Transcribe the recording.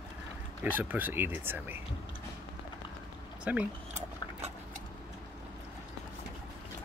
You're supposed to eat it, Sammy. Sammy.